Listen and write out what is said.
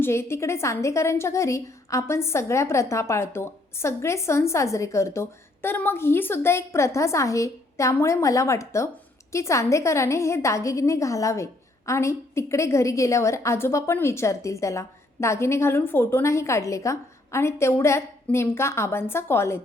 म्हणजे तिकडे चांदेकरांच्या घरी आपण सगळ्या प्रथा पाळतो, सगळे सण साजरे करतो, तर मग ही सुद्धा एक प्रथाच आहे. त्यामुळे मला वाटतं की चांदेकराने हे दागिने घालावे आणि तिकडे घरी गेल्यावर आजोबा पण विचारतील त्याला, दागिने घालून फोटो नाही काढले का? आणि तेवढ्यात नेमका आबांचा कॉल येतो.